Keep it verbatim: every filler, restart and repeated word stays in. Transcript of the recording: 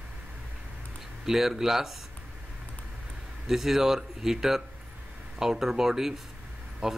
Clear glass. This is our heater outer body of.